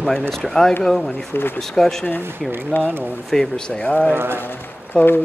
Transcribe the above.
By Mr. Igo. Any further discussion? Hearing none. All in favor, say aye. Aye. Opposed?